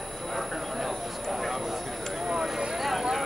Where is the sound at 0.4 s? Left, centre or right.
Centre.